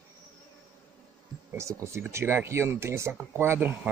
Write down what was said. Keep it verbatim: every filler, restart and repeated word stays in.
Ver se eu consigo tirar aqui, eu não tenho saco quadro.